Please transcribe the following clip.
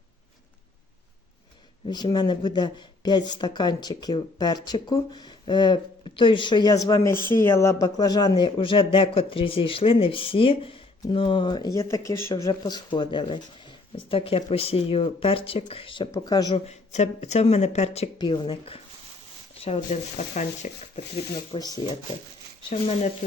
Ось у мене буде 5 стаканчиків перчику. Той, що я з вами сіяла, баклажани вже декотрі зійшли, не всі, але є такі, що вже посходили. Ось так я посію перчик, ще покажу. Це в мене перчик-півник. Ще один стаканчик потрібно посіяти. Ще в мене тут.